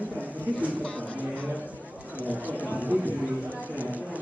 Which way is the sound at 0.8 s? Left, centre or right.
Left.